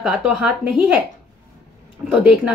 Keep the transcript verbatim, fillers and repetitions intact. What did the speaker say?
का तो हाथ नहीं है। तो देखना।